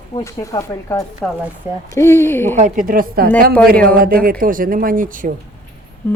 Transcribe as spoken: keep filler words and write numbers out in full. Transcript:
Ось ще капелька осталася. Ну хай підроста. Там вирвала, диви, теж нема нічого.